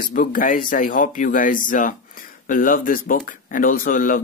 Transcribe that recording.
This book, guys. I hope you guys will love this book and also will love.